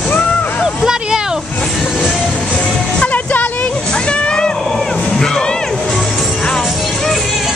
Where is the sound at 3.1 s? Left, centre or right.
Left.